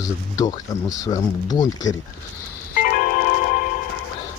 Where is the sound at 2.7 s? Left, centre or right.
Left.